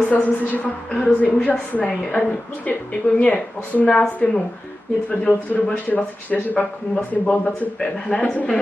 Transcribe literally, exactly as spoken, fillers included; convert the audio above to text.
Myslela jsem si, že fakt hrozně úžasný. A prostě jako mě osmnáct, mu mě tvrdil v tu dobu ještě dvacet čtyři, pak mu vlastně bylo dvacet pět hned.